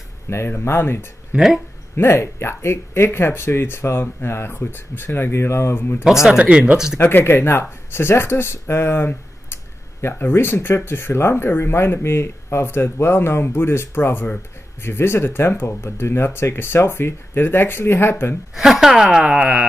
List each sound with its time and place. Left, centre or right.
0.3 s speech: left
1.3 s speech: centre
2.0 s speech: left
6.3 s speech: centre
7.0 s speech: left
18.5 s speech: centre